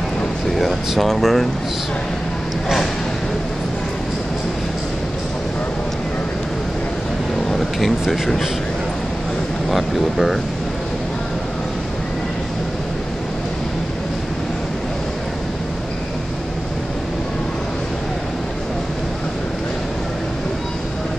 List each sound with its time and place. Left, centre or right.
0.5 s speech: centre
8.1 s speech: centre
9.7 s speech: centre